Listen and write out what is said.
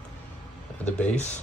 The base.